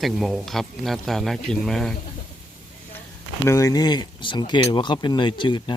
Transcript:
แตงโมครับ หน้าตาน่ากินมาก เนยนี่สังเกตว่าเขาเป็นเนยจืดนะ